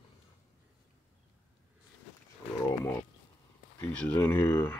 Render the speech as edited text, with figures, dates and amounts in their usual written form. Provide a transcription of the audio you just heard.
I got all my pieces in here.